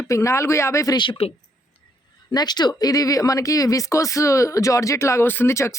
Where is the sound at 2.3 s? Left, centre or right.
Left.